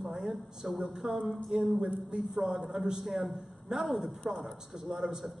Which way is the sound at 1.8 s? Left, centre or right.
Right.